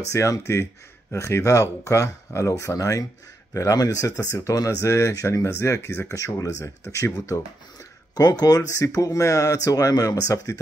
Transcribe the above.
סיימתי רכיבה ארוכה על האופניים, ולמה אני עושה את הסרטון הזה שאני מזיע? כי זה קשור לזה. תקשיבו טוב. קודם כל, סיפור מהצהריים היום, אספתי את